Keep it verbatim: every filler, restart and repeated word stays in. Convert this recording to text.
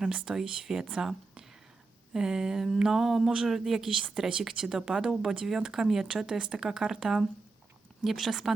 Stoi świeca. No, może jakiś stresik Cię dopadł, bo dziewiątka mieczy to jest taka karta nieprzespana.